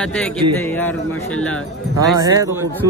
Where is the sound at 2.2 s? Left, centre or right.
Centre.